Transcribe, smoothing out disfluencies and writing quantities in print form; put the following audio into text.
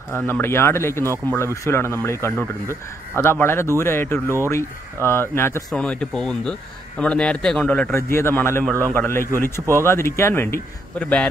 നമ്മുടെ യാർഡിലേക്ക് നോക്കുമ്പോഴുള്ള വിഷ്വലാണ് നമ്മൾ ഈ കണ്ടുകൊണ്ടിരുന്നത്. അതാ വളരെ ദൂരമായിട്ടൊരു ലോറി നാച്ചുറൽ സ്റ്റോണുമായിട്ട് പോകുന്നത്. നമ്മൾ നേരത്തെ കണ്ടല്ലോ, ഡ്രഡ്ജ് ചെയ്ത മണലും വെള്ളവും കടലിലേക്ക് ഒലിച്ചു പോകാതിരിക്കാൻ വേണ്ടി ഒരു.